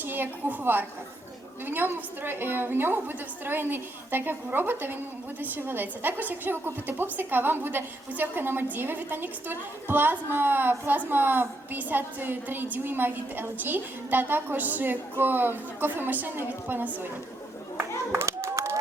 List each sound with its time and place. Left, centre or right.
0.0 s a woman's voice: right
17.7 s clapping: right